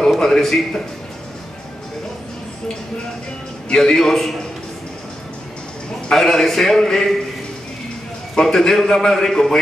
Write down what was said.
Madrecita. Y a Dios agradecerle por tener una madre como